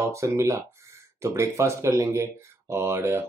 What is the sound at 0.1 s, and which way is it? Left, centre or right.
Speech, right.